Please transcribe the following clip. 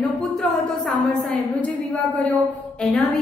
એનો પુત્ર હતો સામરસા, એમનો જે વિવાહ કર્યો એના.